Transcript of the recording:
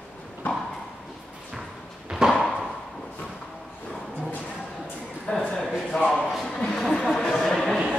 Good call.